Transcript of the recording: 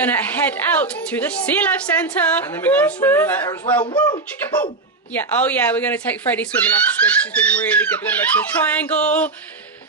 Gonna head out to the Sea Life Centre. And then we're going swimming later as well. Woo! Chickaboo! Yeah, oh yeah, we're gonna take Freddie swimming after school. She's been really good. We're gonna go to the Triangle.